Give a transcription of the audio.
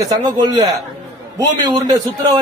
சங்க கொள்கை. பூமி உருண்டை சுத்துற.